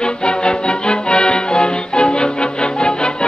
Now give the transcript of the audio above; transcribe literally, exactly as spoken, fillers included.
(no speech)